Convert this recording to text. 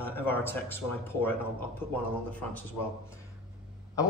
Envirotex when I pour it, and I'll put one along the front as well. I've